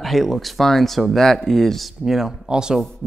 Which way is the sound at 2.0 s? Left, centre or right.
Centre.